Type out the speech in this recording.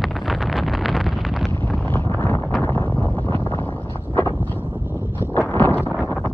(no speech)